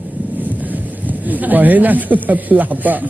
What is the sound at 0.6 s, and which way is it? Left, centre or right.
Speech, right.